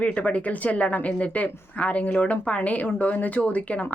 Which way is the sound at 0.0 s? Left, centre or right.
Left.